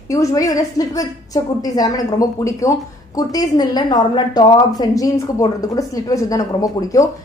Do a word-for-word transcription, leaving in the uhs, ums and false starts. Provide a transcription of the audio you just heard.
Usually வந்து slit வச்ச குர்த்திஸ் எல்லாமே எனக்கு ரொம்ப பிடிக்கும். குர்த்திஸ்னு இல்லை, நார்மலாக டாப்ஸ் அண்ட் ஜீன்ஸ்க்கு போடுறது கூட ஸ்லிட் வச்சது எனக்கு ரொம்ப பிடிக்கும்.